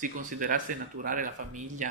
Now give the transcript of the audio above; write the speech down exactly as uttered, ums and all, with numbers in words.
Si considerasse naturale la famiglia.